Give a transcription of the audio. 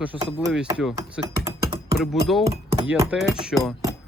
Також особливістю цих прибудов є те, що